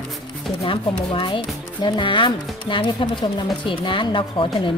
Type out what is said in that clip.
ฉีดน้ำพรมเอาไว้ แล้วน้ำที่ท่านผู้ชมนำมาฉีดนั้นเราขอเสนอ